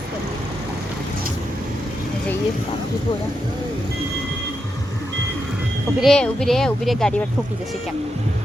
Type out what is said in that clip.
જઈએ પાંથીપુરા. ઊભી રે, ઊભી રે, ઊભી રે, ગાડી ઠોકી જશે ક્યાંક.